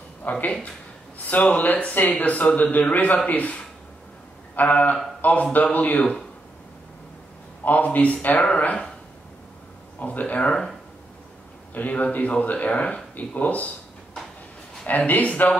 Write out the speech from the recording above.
Okay, so let's say the derivative of W of this error, of the error, derivative of the error equals, and this W.